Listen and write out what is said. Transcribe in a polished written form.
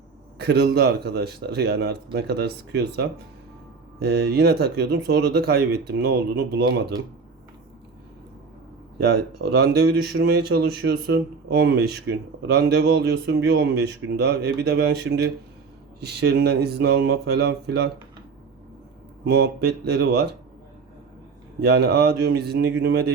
Kırıldı arkadaşlar. Yani artık ne kadar sıkıyorsam. Yine takıyordum. Sonra da kaybettim. Ne olduğunu bulamadım. Ya randevu düşürmeye çalışıyorsun 15 gün. Randevu alıyorsun bir 15 gün daha. Bir de ben şimdi iş yerinden izin alma falan filan muhabbetleri var. Yani diyorum izinli günüme de.